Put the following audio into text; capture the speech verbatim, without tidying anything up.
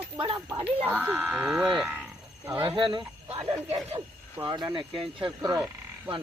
બડા પાડી લાગશે. ઓવે, હવે છે ને પાડન કેન્સલ. પાડાને કેન્સલ કરો. પણ.